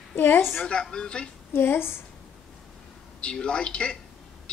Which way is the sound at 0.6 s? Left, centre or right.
Centre.